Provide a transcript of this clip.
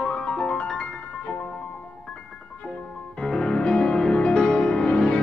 (no speech)